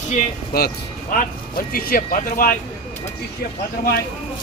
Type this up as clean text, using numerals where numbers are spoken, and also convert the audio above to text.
5. 5, 2500, 5 रुपये, 2500, 5 रुपये.